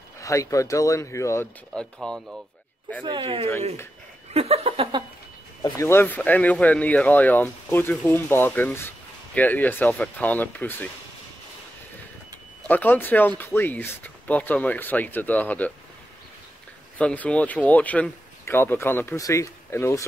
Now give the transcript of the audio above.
Hyper Dylan, who had a can of energy drink. If you live anywhere near I am, go to Home Bargains, get yourself a can of pussy. I can't say I'm pleased, but I'm excited I had it. Thanks so much for watching. Grab a can of pussy and also